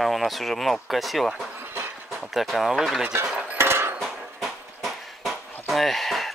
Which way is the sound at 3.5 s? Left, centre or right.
Right.